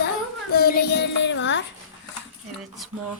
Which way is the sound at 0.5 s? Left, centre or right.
Left.